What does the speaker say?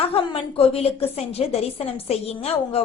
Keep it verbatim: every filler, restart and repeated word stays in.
நாகம்மன் கோவிலுக்கு சென்று தரிசனம் செய்யுங்க. உங்க